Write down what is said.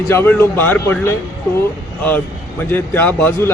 ज्यावेळी लोक बाहेर पडले तो म्हणजे त्या बाजूला.